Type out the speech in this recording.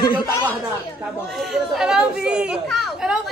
Tá guardado, tá bom. Eu não vi. Eu não.